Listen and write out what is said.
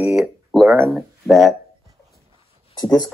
Learn that to